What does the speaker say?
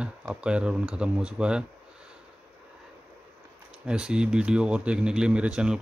आपका एरर 1 ख़त्म हो चुका है। ऐसी ही वीडियो और देखने के लिए मेरे चैनल।